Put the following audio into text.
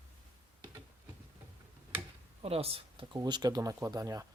Oraz taką łyżkę do nakładania.